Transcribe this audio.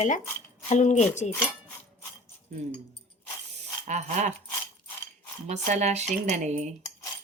त्याला हलवून घ्यायचे इथे. आहा, मसाला शेंगदाणे.